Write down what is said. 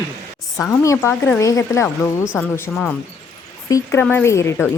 சாமியை பார்க்குற வேகத்தில் அவ்வளோ சந்தோஷமாக சீக்கிரமாகவே ஏறிட்டோம்.